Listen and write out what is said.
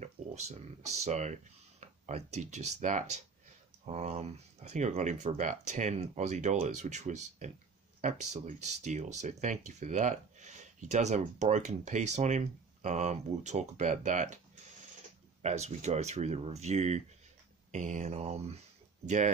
Awesome. So I did just that. I think I got him for about 10 Aussie dollars, which was an absolute steal. So thank you for that. He does have a broken piece on him. We'll talk about that as we go through the review. And yeah,